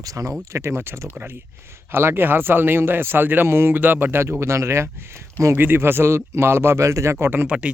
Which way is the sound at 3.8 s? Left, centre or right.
Right.